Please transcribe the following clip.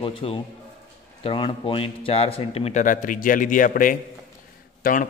છું 3.4 સેન્ટીમીટર આ ત્રિજ્યા લીધી આપણે. 3.